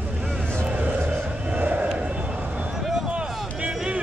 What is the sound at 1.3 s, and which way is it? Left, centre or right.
Vehicle, right.